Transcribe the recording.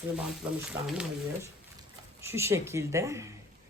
Bantlamışlar mı? Hayır. Şu şekilde.